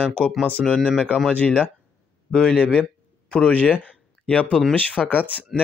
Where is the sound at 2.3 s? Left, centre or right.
Centre.